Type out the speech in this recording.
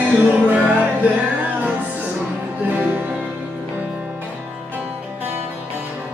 Right there someday.